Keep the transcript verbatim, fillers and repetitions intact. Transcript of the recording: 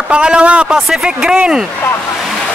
Pangalawa, Pacific Green.